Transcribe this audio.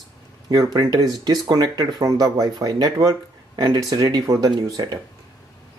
Your printer is disconnected from the Wi-Fi network and it's ready for the new setup.